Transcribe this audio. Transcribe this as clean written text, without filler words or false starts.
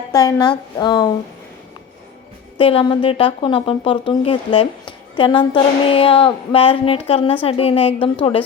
आता आहे ना तेलामध्ये टाकून आपण परतून घेतलं आहे. त्यानंतर मी मॅरिनेट करण्यासाठी ना एकदम थोडे.